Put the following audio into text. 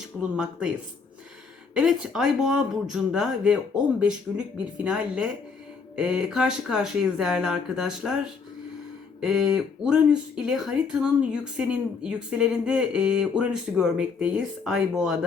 Bulunmaktayız. Evet, Ay Boğa burcunda ve 15 günlük bir finalle karşı karşıyayız değerli arkadaşlar. Uranüs ile haritanın yükseleninde Uranüs'ü görmekteyiz Ay Boğa'da.